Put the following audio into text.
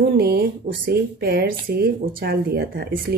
ने उसे पैर से उछाल दिया था, इसलिए।